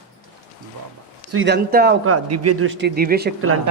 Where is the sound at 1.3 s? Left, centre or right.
Centre.